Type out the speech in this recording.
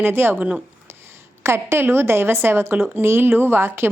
అగును. కట్టెలు దైవ సేవకులు, నీళ్లు వాక్యము.